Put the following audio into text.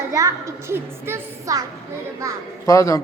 İkincisi de susaklarına. Pardon.